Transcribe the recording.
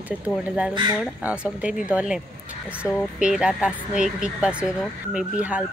तोंड जालें म्हूण हांव सोमतें न्हिदोलें. सो फेर आतां आसा न्हू एक वीक पासून, मे बी हाल.